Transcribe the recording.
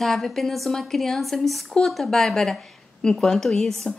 É apenas uma criança. Me escuta, Bárbara. Enquanto isso,